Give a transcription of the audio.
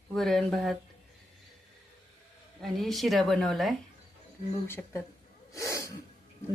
वरण भात आणि शिरा बनवला आहे, तुम्ही बघू शकतात.